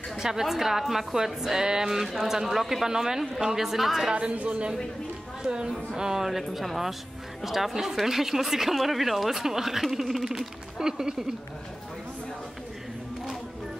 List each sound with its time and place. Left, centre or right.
0.2 s speech: centre
4.1 s a woman's voice: right